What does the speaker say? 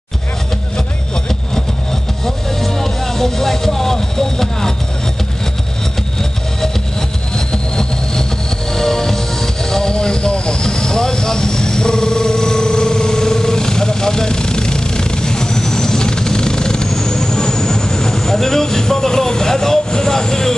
Gewoon dat je snel gaat, want Black Power komt eraan. Nou hoor je hem komen. Geluid gaat. En dat gaat weg. En de wieltjes van de grond. En op zijn achterwiel.